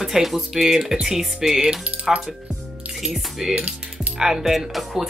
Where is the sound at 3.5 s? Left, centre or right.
Right.